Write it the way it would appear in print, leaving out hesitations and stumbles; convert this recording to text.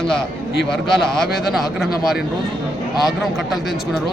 ఈ వర్గాల ఆవేదన ఆగ్రహంగా మారిన రోజు, ఆ ఆగ్రహం కట్టలు తెంచుకున్న రోజు.